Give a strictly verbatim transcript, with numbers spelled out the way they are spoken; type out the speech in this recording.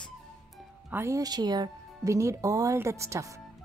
Are you sure we need all that stuff?